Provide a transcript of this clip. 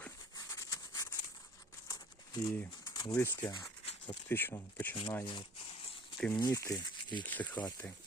І листя фактично починає темніти і всихати.